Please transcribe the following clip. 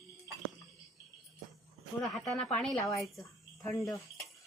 थोडं हाताना पाणी लावायचं थंड.